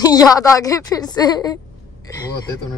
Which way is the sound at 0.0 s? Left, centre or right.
Centre.